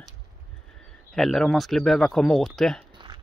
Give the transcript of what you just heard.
Eller om man skulle behöva komma åt det.